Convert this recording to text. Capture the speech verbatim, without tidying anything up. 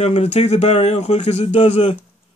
I'm going to take the battery out quick because it does a.